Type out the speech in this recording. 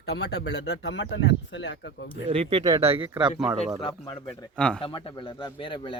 Tomato ಬೆಳೆದ್ರ ಟೊಮಾಟೋನೇ 10 ಸಲ ಹಾಕಕ್ ಹೋಗ್ಬೇಡಿ. ರಿಪೀಟೆಡ್ ಆಗಿ ಕ್ರಾಪ್ ಮಾಡಬಾರ್ದು. ಕ್ರಾಪ್ ಮಾಡಬೇಡ್ರಿ. ಟೊಮಾಟೊ ಬೆಳೆದ್ರ ಬೇರೆ ಬೆಳೆ.